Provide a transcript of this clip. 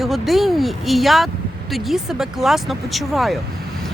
годині, і я тоді себе класно почуваю.